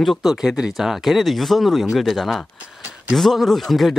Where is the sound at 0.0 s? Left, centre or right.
Centre.